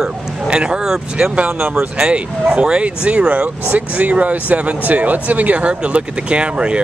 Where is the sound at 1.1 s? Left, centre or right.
Right.